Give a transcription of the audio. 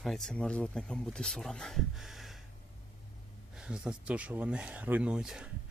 Хай цим мерзотникам буде соромно за те, що вони руйнують.